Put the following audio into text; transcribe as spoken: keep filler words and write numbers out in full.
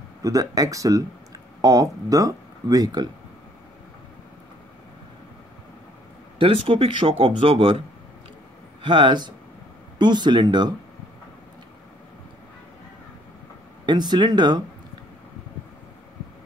to the axle of the vehicle. Telescopic shock absorber has two cylinder. In cylinder,